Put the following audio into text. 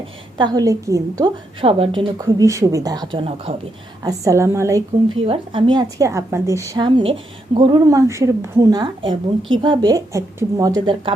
তাহলে কিন্তু সবার জন্য খুবই সুবিধাজনক হবে। আসসালামু আলাইকুম ভিউয়ার্স, আমি আজকে আপনাদের সামনে গরুর মাংসের ভুনা এবং কিভাবে একটি মজাদার।